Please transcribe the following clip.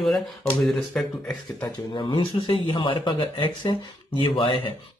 हो रहा है और with respect to x कितना चेंज हो रहा है। मींस से ये हमारे पास अगर x है, ये y है।